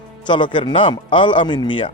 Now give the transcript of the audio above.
চালকের নাম আল আমিন মিয়া।